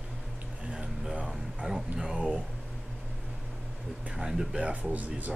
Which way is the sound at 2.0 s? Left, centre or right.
Centre.